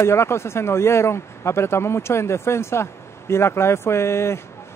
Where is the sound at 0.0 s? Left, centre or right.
Left.